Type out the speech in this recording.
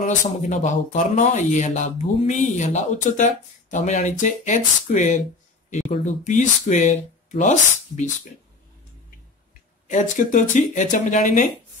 ସମ୍ମୁଖୀନ ବାହୁ କର୍ଣ୍ଣ, ଇଏ ହେଲା ଭୂମି, ଇଏ ହେଲା ଉଚ୍ଚତା। ତ ଆମେ ଜାଣିଛେ h square equal to p square plus b square। H କେତେ ଅଛି? ଏଚ୍ ଆମେ ଜାଣିନେ।